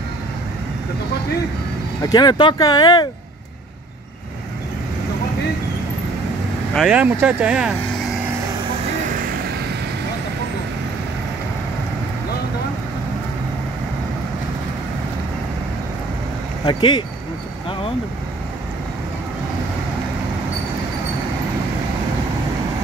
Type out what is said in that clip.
¿Te tocó a ti? ¿A quién le toca, eh? ¿Te tocó a ti? Allá, muchacha, allá. ¿Te tocó a ti? No, tampoco. No, ¿dónde van? Aquí. ¿A dónde?